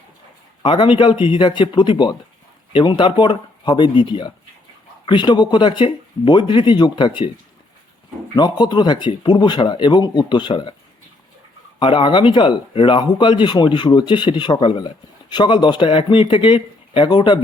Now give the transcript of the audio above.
আগামীকাল তিথি থাকছে প্রতিপদ এবং তারপর হবে দ্বিতীয়া। কৃষ্ণপক্ষ থাকছে, বৈধৃতি যোগ থাকছে, নক্ষত্র থাকছে পূর্বসারা এবং উত্তরসারা। আর আগামীকাল রাহুকাল যে সময়টি শুরু হচ্ছে সেটি সকালবেলা সকাল 10টা 1 মিনিট থেকে 11টা।